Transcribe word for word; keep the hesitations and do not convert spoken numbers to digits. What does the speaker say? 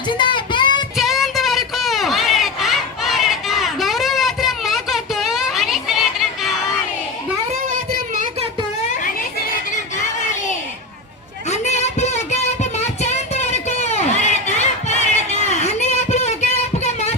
జిందాబాద్ చేయేంత వరకు గౌరవ వేతనం మాకొద్దు, గౌరవ వేతనం మాకొద్దు. అన్ని యాప్లు ఒకే యాప్ మార్చేంత వరకు, అన్ని యాప్లు ఒకే యాప్గా.